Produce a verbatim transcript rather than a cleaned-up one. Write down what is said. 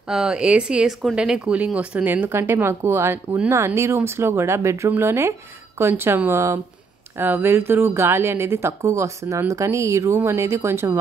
AC వేసుకుంటేనే cooling వస్తుంది. ఎందుకంటే మాకు ఉన్న అన్ని రూమ్స్లో కూడా బెడ్రూమ్లోనే కొంచెం వెలుతురు గాలి అనేది తక్కువగా వస్తుంది. అందుకని ఈ రూమ్ అనేది కొంచెం.